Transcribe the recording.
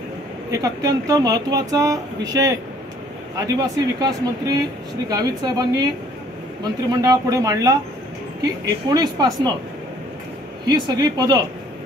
एक अत्यंत महत्त्वाचा विषय आदिवासी विकास मंत्री श्री गावित साहेबांनी मंत्रिमंडळापुढे मांडला की 19 पासनं ही सगळी पदं.